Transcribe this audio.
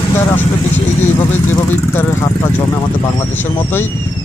ইফতার আসলে বেশি এই যে এইভাবে যেভাবে ইফতারের হাটটা জমে আমাদের বাংলাদেশের মতোই।